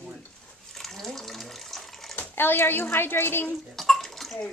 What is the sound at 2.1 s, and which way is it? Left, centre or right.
Speech, left.